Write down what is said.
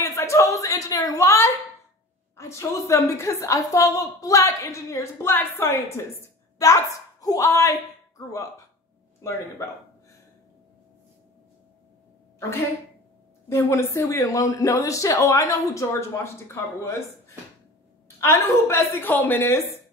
I chose engineering. Why? I chose them because I followed black engineers, black scientists. That's who I grew up learning about. Okay? They want to say we didn't know this shit. Oh, I know who George Washington Carver was. I know who Bessie Coleman is.